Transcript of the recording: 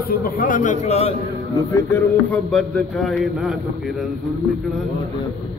سبحان کړه، نو فکر محبت د کائناتو کې رنځور مې کړه.